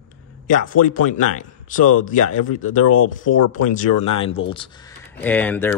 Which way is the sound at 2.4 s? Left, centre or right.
Left.